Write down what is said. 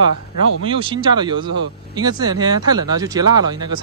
然后我们又新加了油之后，应该这两天太冷了就结蜡了，那个。